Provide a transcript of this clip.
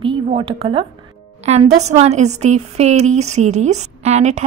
Watercolor, and this one is the Fairy series, and it